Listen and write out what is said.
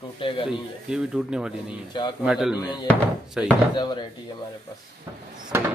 टूटेगा नहीं है। ये भी टूटने वाली नहीं है, मेटल में। सही वैरायटी है हमारे पास। सही।